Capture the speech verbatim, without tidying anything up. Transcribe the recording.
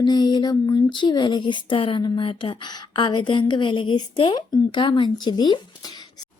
నెయ్యిలో ముంచి వెలిగిస్తారనమాట. ఆ విధంగా వెలిగిస్తే ఇంకా మంచిది.